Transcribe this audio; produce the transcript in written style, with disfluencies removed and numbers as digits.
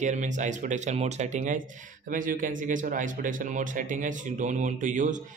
Here means eyes protection mode setting guys. So friends, you can see guys your eyes protection mode setting guys you don't want to use.